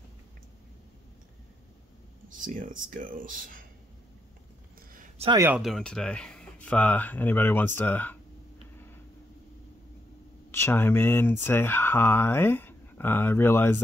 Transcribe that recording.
Let's see how this goes. So how y'all doing today? If anybody wants to chime in and say hi. I realize